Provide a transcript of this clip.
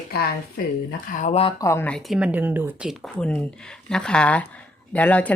การสื่อนะคะว่ากองไหนที่มันดึงดูดจิตคุณนะคะ เดี๋ยวเราจะ